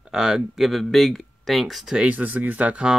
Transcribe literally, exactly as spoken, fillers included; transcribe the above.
Uh, give a big thanks to ageless geeks dot com.